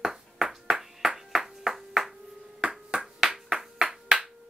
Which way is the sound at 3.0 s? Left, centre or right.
Centre.